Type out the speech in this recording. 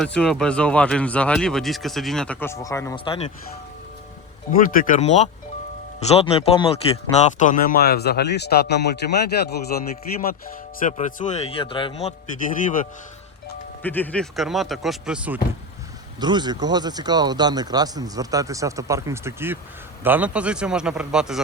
Працює без зауважень взагалі, водійське сидіння також в охайному стані. Мультикермо. Жодної помилки на авто немає взагалі. Штатна мультимедіа, двохзонний клімат, все працює, є drive mode, підігрів керма також присутні. Друзі, кого зацікавив даний красень, звертайтеся в автопарк міста Київ. Дану позицію можна придбати за